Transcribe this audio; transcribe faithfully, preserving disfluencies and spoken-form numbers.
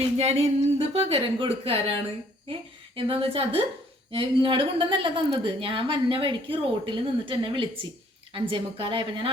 ഞാൻ എന്ത് പകരം കൊടുക്കാനാണ്? ഏ എന്താന്ന് വെച്ചാൽ അത് ഇങ്ങാട് കൊണ്ടെന്നല്ല തന്നത്. ഞാൻ വന്ന വഴിക്ക് റോട്ടിൽ നിന്നിട്ട് എന്നെ വിളിച്ച് അഞ്ചേ മുക്കാലായപ്പോൾ ഞാൻ.